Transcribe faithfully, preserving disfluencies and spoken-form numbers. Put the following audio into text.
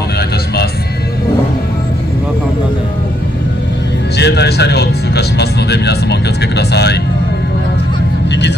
お願いいたします。自衛隊車両を通過しますので、皆様お気をつけください。引き続